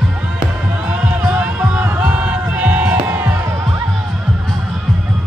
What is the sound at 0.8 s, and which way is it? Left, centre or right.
Music, right.